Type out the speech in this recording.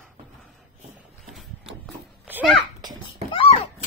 Checked.